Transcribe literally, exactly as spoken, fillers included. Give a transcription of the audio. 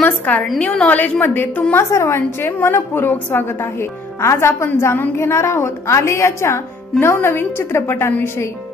नमस्कार, new knowledge मध्ये तुम्हा सर्वांचे मनपूर्वक स्वागत आहे. आज आपण जाणून घेणार आहोत आलियाच्या नवनवीन चित्रपटांविषयी.